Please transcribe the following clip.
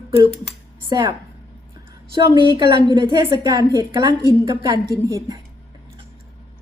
กรึบๆ แซ่บ ช่วงนี้กำลังอยู่ในเทศกาลเห็ดกำลังอินกับการกินเห็ด